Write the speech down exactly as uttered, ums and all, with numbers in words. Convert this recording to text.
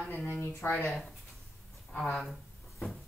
And then you try to um,